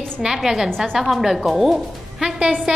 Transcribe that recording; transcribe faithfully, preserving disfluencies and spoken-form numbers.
Snapdragon sáu sáu không đời cũ. hát tê xê.